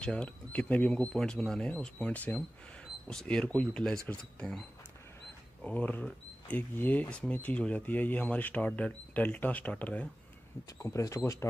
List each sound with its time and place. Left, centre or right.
0.0 s speech: centre
10.8 s speech: left